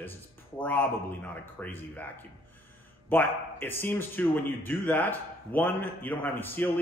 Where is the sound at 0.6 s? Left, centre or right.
Centre.